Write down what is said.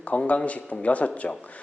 건강식품 6종.